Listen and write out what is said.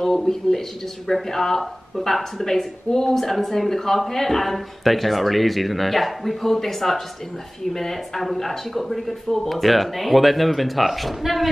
We can literally just rip it up. We're back to the basic walls, and the same with the carpet. And they came out really easy, didn't they? Yeah, we pulled this up just in a few minutes, and we've actually got really good floorboards underneath. Well, they've never been touched. Never been